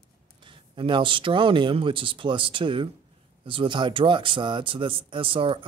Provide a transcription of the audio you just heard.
And now strontium, which is plus 2, is with hydroxide, so that's SrO